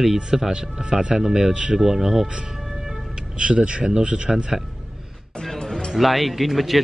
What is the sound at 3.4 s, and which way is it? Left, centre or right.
Speech, right.